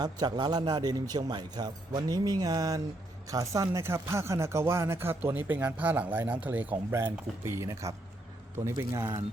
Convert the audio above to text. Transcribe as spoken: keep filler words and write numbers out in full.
ครับจากร้านลานาเดนิมเชียงใหม่ครับ วันนี้มีงานขาสั้นนะครับ ผ้าคานากาวะนะครับ ตัวนี้เป็นงานผ้าหลังลายน้ำทะเลของแบรนด์คูปีนะครับ ตัวนี้เป็นงาน